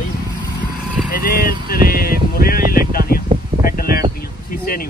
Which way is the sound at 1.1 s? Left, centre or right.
Left.